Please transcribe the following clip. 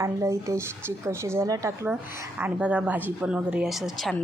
आणलं, इथे चिकन शिजायला टाकलं आणि बघा भाजी पण वगैरे असं छान.